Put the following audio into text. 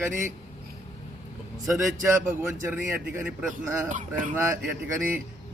ठिकाणी सदैच्या भगवंतचरणी या ठिकाणी प्रेरणा या ठिकाणी.